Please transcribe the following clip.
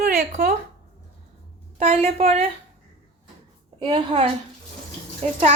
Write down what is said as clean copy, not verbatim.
রেখো, তাইলে পরে এ হয়।